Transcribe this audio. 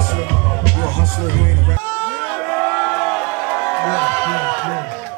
You a hustler, you ain't a rapper. Yes.